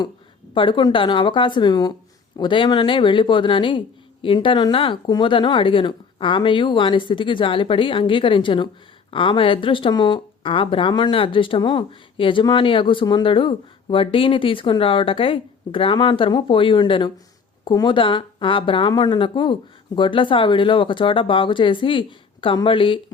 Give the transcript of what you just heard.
పడుకుంటాను, అవకాశమేమో, ఉదయముననే వెళ్ళిపోదునని ఇంటనున్న కుముదను అడిగెను. ఆమెయు వాని స్థితికి జాలిపడి అంగీకరించెను. ఆమె అదృష్టమో ఆ బ్రాహ్మణుని అదృష్టమో యజమాని అగు సుమందుడు వడ్డీని తీసుకుని రావటకై గ్రామాంతరము పోయి ఉండెను. కుముద ఆ బ్రాహ్మణునకు గొడ్ల సావిడిలో ఒకచోట బాగుచేసి కంబళి.